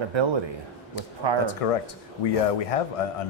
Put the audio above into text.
Ability with prior. That's correct. We have a